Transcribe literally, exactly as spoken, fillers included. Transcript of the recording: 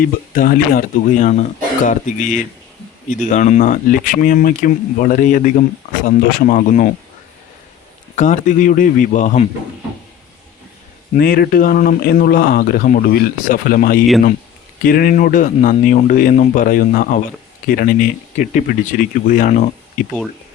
താലിയാർത്തുകയാണ് കാർത്തികയെ. ഇത് കാണുന്ന ലക്ഷ്മിയമ്മയ്ക്കും വളരെയധികം സന്തോഷമാകുന്നു. കാർത്തികയുടെ വിവാഹം നേരിട്ട് കാണണം എന്നുള്ള ആഗ്രഹമൊടുവിൽ സഫലമായി എന്നും കിരണിനോട് നന്ദിയുണ്ട് എന്നും പറയുന്ന അവർ കിരണിനെ കെട്ടിപ്പിടിച്ചിരിക്കുകയാണ് ഇപ്പോൾ.